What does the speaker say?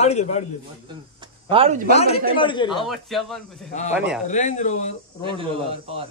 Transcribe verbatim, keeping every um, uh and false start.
Range Rover road roller.